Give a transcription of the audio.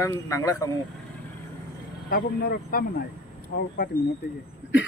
Nangla khamu. Tabuk norok tamo nai o patimungno twiwi?